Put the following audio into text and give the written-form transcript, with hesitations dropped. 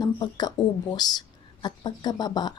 Ng pagkaubos at pagkababa.